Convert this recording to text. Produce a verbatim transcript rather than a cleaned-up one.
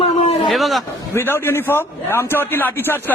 हे बघा, without uniform आमच्यावरती lathi charge.